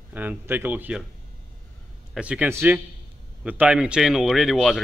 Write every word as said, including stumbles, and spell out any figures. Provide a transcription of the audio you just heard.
And take a look here. As you can see, the timing chain already was